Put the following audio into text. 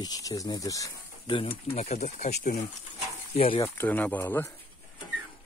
İki kez nedir? Dönüm ne kadar, kaç dönüm yer yaptığına bağlı.